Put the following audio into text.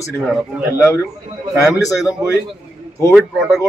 സിനിമയാണ്. അപ്പം എല്ലാവരും ഫാമിലി സഹിതം പോയി കോവിഡ് പ്രോട്ടോകോൾ.